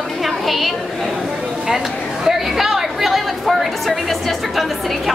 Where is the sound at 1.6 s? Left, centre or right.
Centre.